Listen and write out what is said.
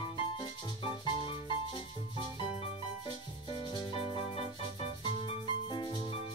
(no speech)